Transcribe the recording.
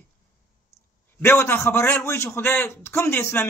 بیا ورته خبریال وایي چې خدای کوم د اسلامي.